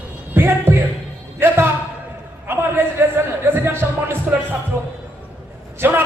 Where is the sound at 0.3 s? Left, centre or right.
Right.